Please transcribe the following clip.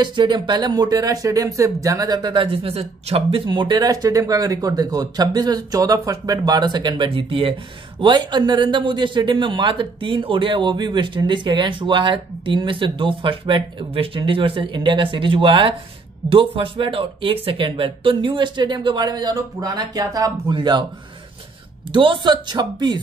Stadium पहले Motera stadium से जाना जाता था, जिसमें से 26 मोटेरा स्टेडियम का अगर रिकॉर्ड देखो, 26 में से 14 first bat, 12 second bat जीती है। वही नरेंद्र मोदी स्टेडियम में मात्र 3 ओडीआई, वो भी वेस्ट इंडीज के अगेंस्ट हुआ है। 3 में से 2 first bat West Indies versus India का सीरीज हुआ है, 2 फर्स्ट बैट और 1 सेकेंड बैट। तो न्यू स्टेडियम के बारे में जानो, पुराना क्या था आप भूल जाओ। 226।